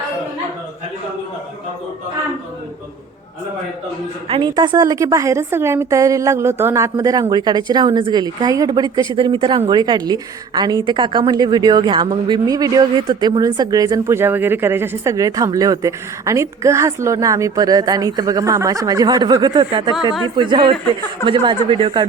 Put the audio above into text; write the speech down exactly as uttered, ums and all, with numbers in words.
खाली तांदूळ टाका, तांदूळ, तांदूळ, तांदूळ, तांदूळ. आला बाहेर तांदूळ. आणि तसं झालं की बाहेरच सगळे आम्ही तयारीला लागलो होतो आणि आतमध्ये रांगोळी काढायची राहूनच गेली. काही गडबडीत कशी तरी मी तर रांगोळी काढली आणि ते काका म्हणले व्हिडिओ घ्या, मग मी मी व्हिडिओ घेत होते म्हणून सगळेजण पूजा वगैरे करायचे असे सगळे थांबले होते आणि इतकं हसलो ना आम्ही परत. आणि इथं बघा मामा अशी माझी वाट बघत होते, आता कधी पूजा होते म्हणजे माझा व्हिडिओ काढून.